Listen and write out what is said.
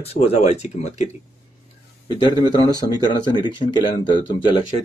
X वजा वायची किंमत किती? विद्यार्थी मित्रांनो, समीकरणाचं निरीक्षण केल्यानंतर तुमच्या लक्षात